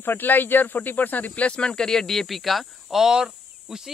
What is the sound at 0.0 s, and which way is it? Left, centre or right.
Speech, left.